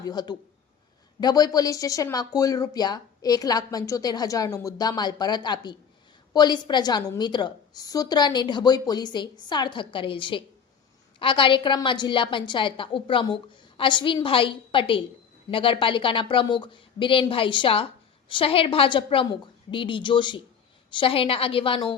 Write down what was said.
હતું. ડભોઈ પોલીસ સ્ટેશનમાં કુલ રૂપિયા 1,75,000નો મુદ્દામાલ પરત આપી પોલીસ પ્રજાનું મિત્ર સૂત્રને ડભોઈ પોલીસે સાર્થક કરેલ છે. આ કાર્યક્રમમાં જિલ્લા પંચાયતના ઉપપ્રમુખ અશ્વિનભાઈ પટેલ, નગરપાલિકાના પ્રમુખ બિરેનભાઈ શાહ, શહેર ભાજપ પ્રમુખ ડીડી જોશી, શહેરના આગેવાનો.